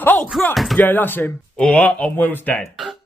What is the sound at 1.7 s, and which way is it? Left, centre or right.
Speech, left.